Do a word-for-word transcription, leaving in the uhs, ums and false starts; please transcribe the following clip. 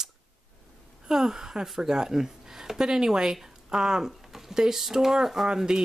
oh, I've forgotten. But anyway, um, they store on the